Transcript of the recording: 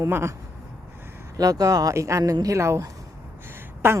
มา แล้วก็อีกอันหนึ่งที่เรา ตั้ง